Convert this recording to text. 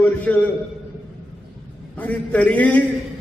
वर्ष आणि तरी.